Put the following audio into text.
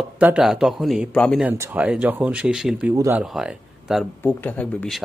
সত্তাটা তখনই প্রমিনেন্ট হয় যখন সেই শিল্পী উদার হয়, তার বুকটা থাকবে বিশাল।